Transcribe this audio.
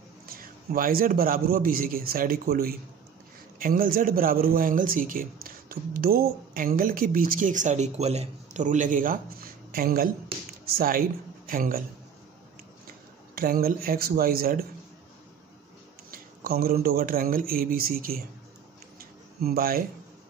YZ बराबर हुआ BC के, साइड इक्वल हुई। एंगल Z बराबर हुआ एंगल C के, तो दो एंगल के बीच की एक साइड इक्वल है, तो रूल लगेगा angle side angle. Triangle XYZ congruent होगा ट्रायंगल ABC के बाय।